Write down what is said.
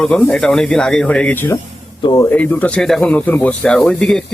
এটা অনেকদিন আগেই হয়ে গেছিল। তো এই দুটো সেট এখন নতুন বসছে। আর ওইদিকে একটি